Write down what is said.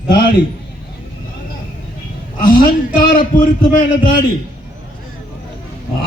దాడి, అహంకారపూరితమైన దాడి.